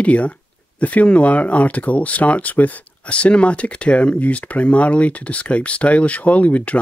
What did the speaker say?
The film noir article starts with a cinematic term used primarily to describe stylish Hollywood